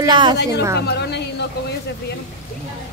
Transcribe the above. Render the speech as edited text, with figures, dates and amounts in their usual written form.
Lástima. Los camarones y no como ellos se fríen.